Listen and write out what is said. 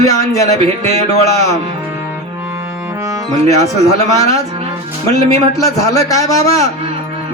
अंजन भेटे डोळा. म्हणले असं झालं महाराज. म्हणलं मी म्हटलं झालं काय बाबा?